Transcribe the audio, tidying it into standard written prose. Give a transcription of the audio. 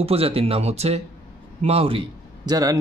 উপজাতির নাম হচ্ছে মাওরি, যারা